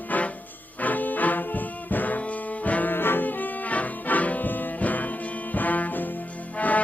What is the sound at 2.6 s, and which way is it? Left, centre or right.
Trombone, left.